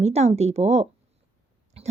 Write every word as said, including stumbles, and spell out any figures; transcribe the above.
မီးတောင်တီပေါ့။